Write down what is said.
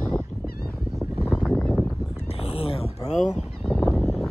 Damn, bro.